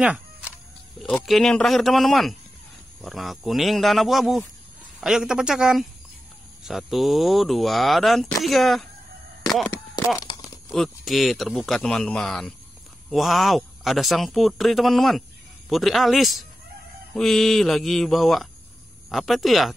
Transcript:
Ya. Oke, ini yang terakhir teman-teman. Warna kuning dan abu-abu. Ayo kita pecahkan. 1, 2, dan 3. Oh. Oke, terbuka teman-teman. Wow, ada sang putri teman-teman. Putri Alice. Wih, lagi bawa apa itu ya?